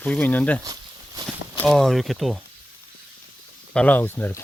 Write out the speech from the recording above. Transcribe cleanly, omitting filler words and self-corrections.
보이고 있는데, 이렇게 또 말라가고 있습니다. 이렇게.